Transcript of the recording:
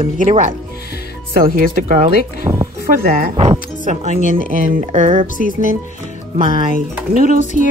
Let me get it right. So here's the garlic for that. Some onion and herb seasoning. My noodles here.